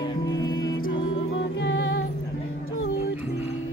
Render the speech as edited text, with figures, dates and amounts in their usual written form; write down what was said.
Meet again.